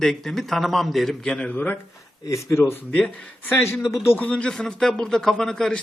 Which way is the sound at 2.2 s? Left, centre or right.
Left.